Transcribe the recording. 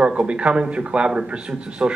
Historical Becoming Through Collaborative Pursuits of Social